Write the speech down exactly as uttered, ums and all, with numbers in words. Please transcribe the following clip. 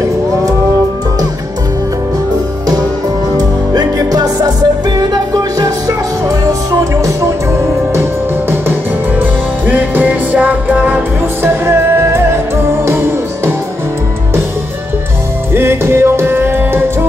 E que faça ser vida hoje é só sonho, sonho, sonho. E que se acabe os segredos. E que aumente o